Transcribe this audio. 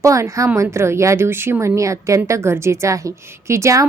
पण हा मंत्र या दिवशी म्हणणे अत्यंत गरजेचं आहे की ज्या.